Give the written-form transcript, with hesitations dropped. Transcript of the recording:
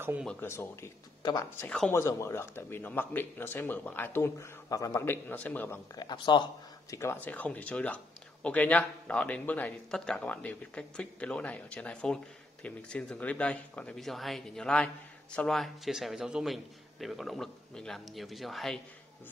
Không mở cửa sổ thì các bạn sẽ không bao giờ mở được, tại vì nó mặc định nó sẽ mở bằng iTunes hoặc là mặc định nó sẽ mở bằng cái App Store thì các bạn sẽ không thể chơi được. Ok nhá. Đó, đến bước này thì tất cả các bạn đều biết cách fix cái lỗi này ở trên iPhone. Thì mình xin dừng clip đây. Còn thấy video hay thì nhớ like, subscribe, chia sẻ video giúp mình để mình có động lực mình làm nhiều video hay.